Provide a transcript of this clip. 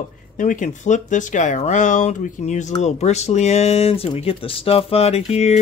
Then we can flip this guy around. We can use the little bristly ends and we get the stuff out of here.